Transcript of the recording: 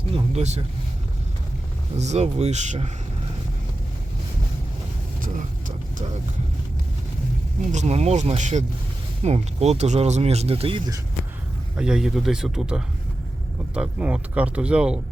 Ну, досі завише. Так. Можна ще, ну, коли ти вже розумієш, де ти їдеш, а я їду десь отут. Отак, ну от карту взяв.